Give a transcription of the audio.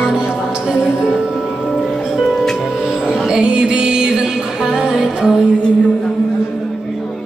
Wanted to. Maybe even cried for you.